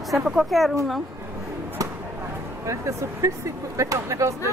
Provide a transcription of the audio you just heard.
Isso não é pra qualquer um, não. Parece que é super simples pegar um negócio desse.